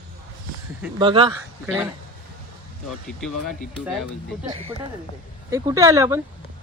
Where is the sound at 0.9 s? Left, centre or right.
Centre.